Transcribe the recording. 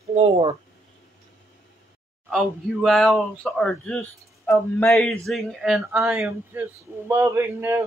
Floor. Oh, you owls are just amazing, and I am just loving this.